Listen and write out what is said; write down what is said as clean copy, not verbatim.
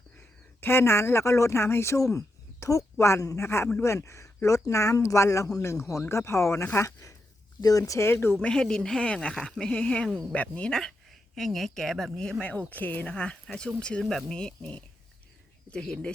แค่นั้นแล้วก็รดน้ำให้ชุ่มทุกวันนะคะเพื่อนๆรดน้ำวันละหนึ่งหนก็พอนะคะ เดินเช็คดูไม่ให้ดินแห้งอะค่ะ ไม่ให้แห้งแบบนี้นะ แห้งแงแก่แบบนี้ไม่โอเคนะคะ ถ้าชุ่มชื้นแบบนี้นี่ จะเห็นได้